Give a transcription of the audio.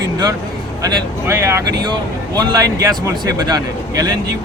ઈંધણ અને ભાઈ આગળ ઓનલાઈન ગેસ મળશે બધાને, એલએનજી.